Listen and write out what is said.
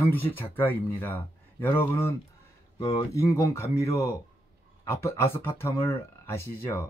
장두식 작가입니다. 여러분은 그 인공 감미료 아스파탐을 아시죠?